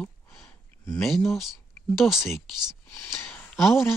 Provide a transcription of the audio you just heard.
Menos 2x. Ahora